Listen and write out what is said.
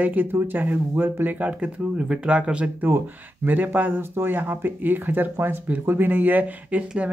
के थ्रू चाहे Google play card के थ्रू विड्रा कर सकते हो। मेरे पास दोस्तों यहाँ पे 1000 कॉइन्स बिल्कुल भी नहीं है, इसलिए।